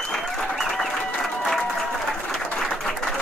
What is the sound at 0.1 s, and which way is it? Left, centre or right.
Applause, centre.